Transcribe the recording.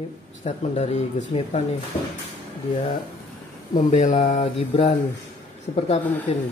Statement dari Gus Miftah nih, dia membela Gibran. Seperti apa mungkin?